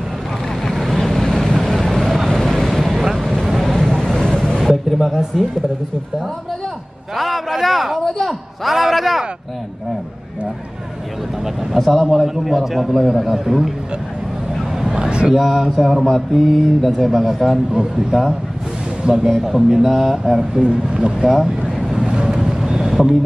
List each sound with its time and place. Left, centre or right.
0.6 s vehicle: centre
4.6 s a sound: centre
7.2 s a man's voice: centre
8.0 s speech: centre
8.3 s a man's voice: centre
11.7 s a man's voice: centre
15.0 s a sound: right
15.3 s a man's voice: centre
19.1 s speech: right
19.4 s a man's voice: centre
20.6 s speech: right
21.2 s vehicle: centre